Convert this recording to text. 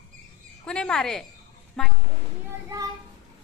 কোনে মাৰে?